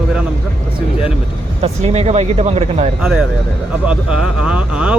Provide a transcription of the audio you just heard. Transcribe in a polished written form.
Programme നമുക്ക് resume ചെയ്യാനും പറ്റും. തസ്ലീമയൊക്കെ വൈകിട്ട് പങ്കെടുക്കണ്ടായിരുന്നു. അതെ. അപ്പോൾ അത് ആ ആ.